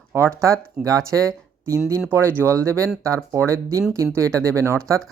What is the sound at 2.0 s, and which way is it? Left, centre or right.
Speech, right.